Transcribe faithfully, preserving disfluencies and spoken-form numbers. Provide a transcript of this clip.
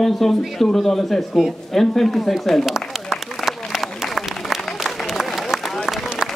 Jansson, Storådalens S K, en femtiosex elva.